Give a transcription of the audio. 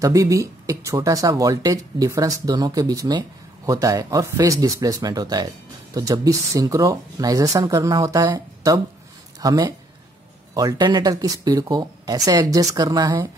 तभी भी एक छोटा सा वोल्टेज डिफरेंस दोनों के बीच में होता है और फेज डिस्प्लेसमेंट होता है। तो जब भी सिंक्रोनाइजेशन करना होता है तब हमें ऑल्टरनेटर की स्पीड को ऐसे एडजस्ट करना है।